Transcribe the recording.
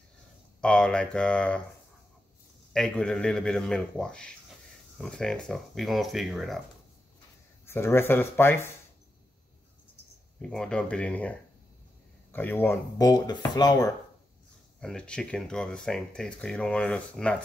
Or like a egg with a little bit of milk wash. You know what I'm saying? So we're gonna figure it out. So the rest of the spice, we're gonna dump it in here. Because you want both the flour and the chicken to have the same taste, because you don't want to just not.